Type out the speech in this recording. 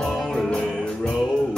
Lonely road.